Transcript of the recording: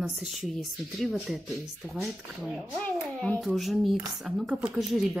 У нас еще есть, смотри, вот это есть. Давай откроем. Он тоже микс. А ну-ка покажи, ребят.